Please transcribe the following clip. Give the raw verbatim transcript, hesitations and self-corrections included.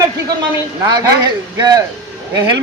কি করবো আমি? না। হেলমেট।